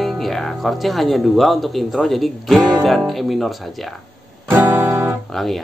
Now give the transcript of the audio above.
Ya, chordnya hanya dua untuk intro, jadi G dan E minor saja. Ulangi ya.